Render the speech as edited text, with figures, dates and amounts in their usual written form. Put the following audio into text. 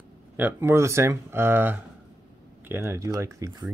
Yep, more of the same. Again, I do like the green.